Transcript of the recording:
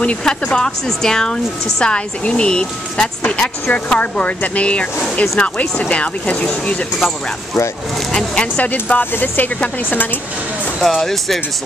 When you cut the boxes down to size that you need, that's the extra cardboard that is not wasted now because you use it for bubble wrap. Right. And so did Bob, did this save your company some money? This saved us a